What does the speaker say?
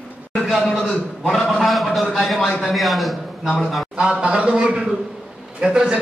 എന്നുള്ളത് വളരെ പ്രധാനപ്പെട്ട ഒരു കാര്യമായി തന്നെയാണ് നമ്മൾ തകർന്നു പോയിട്ടുണ്ട്. എത്ര.